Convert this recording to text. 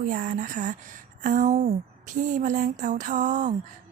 ยานะคะ เอาพี่แมลงเต่าทอง